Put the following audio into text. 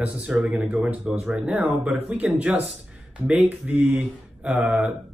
Necessarily going to go into those right now, but if we can just make the